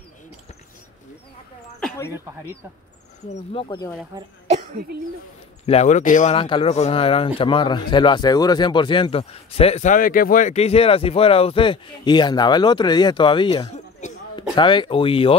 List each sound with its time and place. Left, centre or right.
1.8 s a sound: centre
3.5 s speech: centre
4.1 s cough: right
5.7 s speech: left